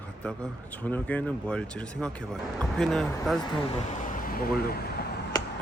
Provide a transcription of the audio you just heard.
갔다가 저녁에는 뭐 할지를 생각해봐요. 커피는 따뜻한 거 먹으려고.